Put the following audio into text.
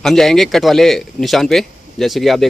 हम जाएंगे कट वाले निशान पे, जैसे कि आप देख।